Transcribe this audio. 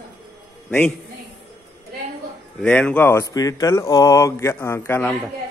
नहीं, रेणुका हॉस्पिटल और क्या नाम था?